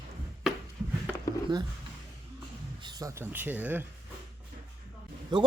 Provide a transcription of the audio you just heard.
네? 14.7. 요거.